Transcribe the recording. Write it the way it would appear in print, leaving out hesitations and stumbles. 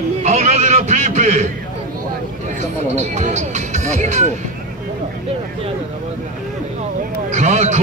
Almedina Pipe. Kako?